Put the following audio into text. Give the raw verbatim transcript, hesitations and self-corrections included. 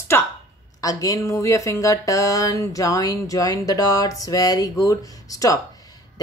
Stop. Again move your finger, turn, join, join the dots. Very good. Stop.